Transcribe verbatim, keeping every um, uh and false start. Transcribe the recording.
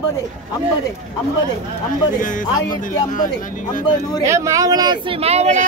ஐம்பது ஐம்பது ஐம்பது ஐம்பது ஆயிரத்தி ஐம்பது ஐம்பது நூறு. மாவளாசி மாவள.